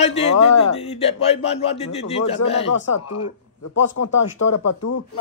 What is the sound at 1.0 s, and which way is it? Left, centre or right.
A man's voice, centre.